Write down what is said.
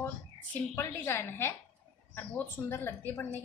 बहुत simple design है और बहुत सुंदर लगती है बनने।